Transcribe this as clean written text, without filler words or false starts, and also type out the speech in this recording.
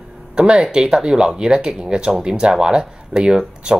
咁咧記得要留意咧，擊弦嘅重點就係話咧，你要做。